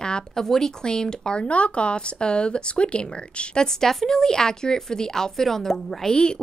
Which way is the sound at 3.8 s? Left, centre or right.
Centre.